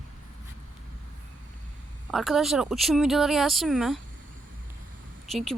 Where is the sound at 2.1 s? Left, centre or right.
Centre.